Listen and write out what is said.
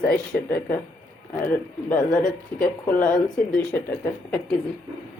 400 টাকা, আর বাজারের থেকে খোলা আনছি 200 টাকা 1 কেজি।